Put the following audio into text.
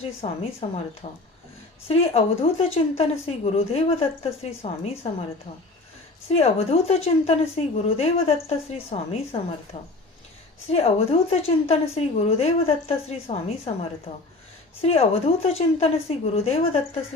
श्री स्वामी समर्थ. श्री अवधूत चिंतन श्री गुरुदेव दत्त श्री स्वामी समर्थ. श्री अवधूत चिंतन श्री गुरुदेव दत्त श्री स्वामी समर्थ. श्री अवधूत चिंतन श्री गुरुदेव दत्त श्री स्वामी समर्थ. श्री अवधूत चिंतन श्री गुरुदेव दत्त.